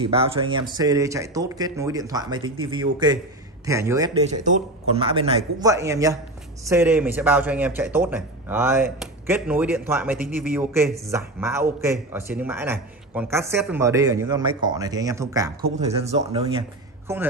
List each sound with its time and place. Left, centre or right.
0.0 s speech: centre
4.3 s speech: right